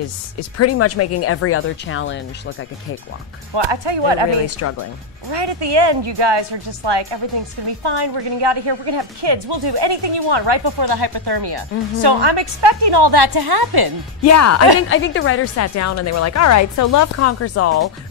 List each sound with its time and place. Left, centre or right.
0.4 s speech: left
3.5 s speech: right
5.3 s a woman's voice: right
14.2 s a woman's voice: left